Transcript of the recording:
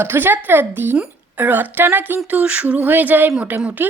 রথযাত্রার দিন রথ টানা কিন্তু শুরু হয়ে যায় মোটামুটি।